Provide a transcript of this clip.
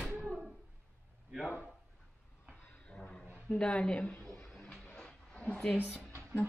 Далее здесь.